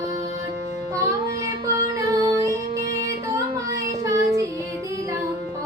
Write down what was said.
কল্পনায় তোমায় সাজিয়ে দিলাম।